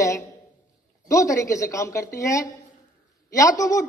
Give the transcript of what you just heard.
है, दो तरीके से काम करती है। या तो वो।